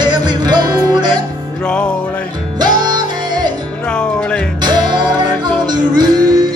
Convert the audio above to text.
And we rolling, Rolling, rolling, rolling, rolling on the river.